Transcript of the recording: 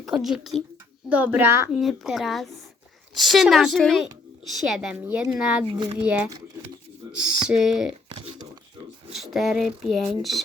Kodziki. Dobra, Nie. Teraz Trzy na tył. przełożymy 7. 1, 2, 3, 4, 5,